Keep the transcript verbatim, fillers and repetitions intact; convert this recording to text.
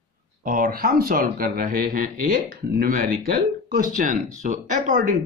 और हम सॉल्व कर रहे हैं एक numerical question. So according